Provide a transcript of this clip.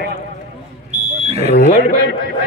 1 point.